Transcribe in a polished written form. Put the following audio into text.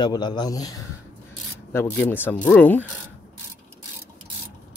That would allow me, that would give me some room.